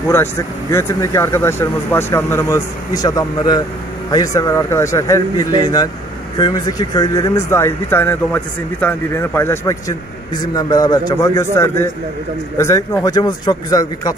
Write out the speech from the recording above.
Uğraştık. Yönetimdeki arkadaşlarımız, başkanlarımız, iş adamları, hayırsever arkadaşlar her birliğiyle köyümüzdeki köylülerimiz dahil bir tane domatesin, bir tane biberini paylaşmak için bizimle beraber çaba gösterdi. Özellikle hocamız çok güzel bir katkı.